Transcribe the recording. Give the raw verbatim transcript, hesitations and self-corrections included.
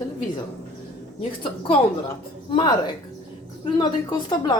Telewizor. Niech to Konrad, Marek, który na tej Costa Blanca.